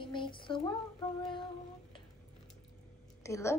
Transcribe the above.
Makes the world go round. They love.